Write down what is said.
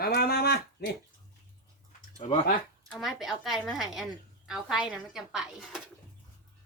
มา มา มา มา นี่ ไปบ่ ไป เอาไม้ไปเอาไก่มาให้อัน เอาไข่นะมันจังไป